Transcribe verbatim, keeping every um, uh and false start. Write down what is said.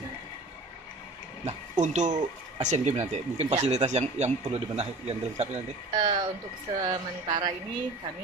Nah, untuk Asian Games nanti, mungkin fasilitas yang yang perlu dibenahi, yang dilengkapi nanti? Uh, untuk sementara ini kami